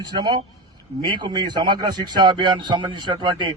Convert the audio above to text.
మీకు మీ సమగ్ర శిక్షా అభియాన్ సంబంధించినటువంటి.